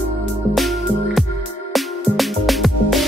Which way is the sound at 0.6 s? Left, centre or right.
Centre.